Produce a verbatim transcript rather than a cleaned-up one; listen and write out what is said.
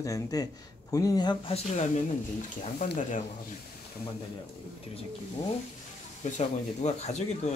되는데 본인이 하, 하시려면은 이제 이렇게 양반다리하고 하면 돼요. 양반다리하고 이렇게 뒤로 제끼고, 그렇지 하고 이제 누가 가족이 도와.